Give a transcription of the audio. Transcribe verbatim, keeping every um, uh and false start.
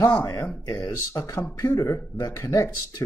Client is a computer that connects to